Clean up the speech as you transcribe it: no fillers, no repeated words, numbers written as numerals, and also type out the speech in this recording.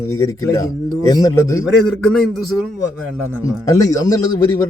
അംഗീകരിക്കില്ല എന്നുള്ളത്. ഇവരെ എതിർക്കുന്ന ഹിന്ദുസുകളും വേണ്ടെന്നുള്ളതാണ്. അല്ല, എന്നുള്ളത് ഇവർ.